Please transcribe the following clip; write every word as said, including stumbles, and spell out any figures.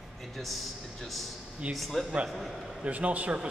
It just, it just You, right. slipped basically. There's no surface.